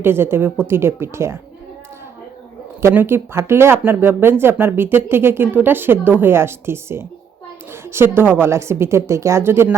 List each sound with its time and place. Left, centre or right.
0.0 s speech: right
2.9 s speech: right